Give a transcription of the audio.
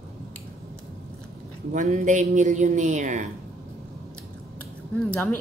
One day millionaire. Dami.